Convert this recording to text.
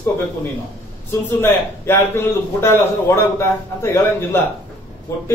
ಇಸ್ಕೋಬೇಕು ನೀನು. ಸುಮ್ನೆ 2 ತಿಂಗಳದ್ದು ಪುಟ ಇಲ್ಲ ಸರ್, ಓಡೋಗ್ಬಿಟ್ಟ ಅಂತ ಹೇಳಂಗಿಲ್ಲ. ಕೊಟ್ಟಿ.